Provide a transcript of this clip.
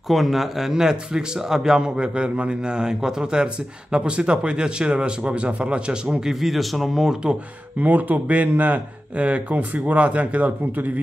Con Netflix abbiamo, beh, qua rimane in 4 terzi, la possibilità poi di accedere, adesso qua bisogna fare l'accesso, comunque i video sono molto molto ben configurati anche dal punto di